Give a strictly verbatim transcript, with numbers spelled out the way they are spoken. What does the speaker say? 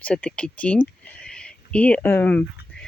Все-таки тінь. І е,